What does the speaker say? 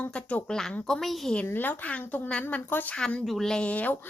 กระจกหลังก็ไม่เห็นแล้วทางตรงนั้นมันก็ชันอยู่แล้ว